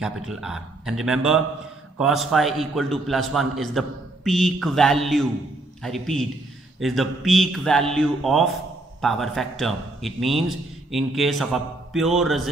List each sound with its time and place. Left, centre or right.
0.0 s a man's voice: centre